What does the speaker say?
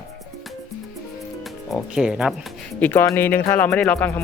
โอเคนะครับ อีกกรณีหนึ่งถ้าเราไม่ได้ล็อกการข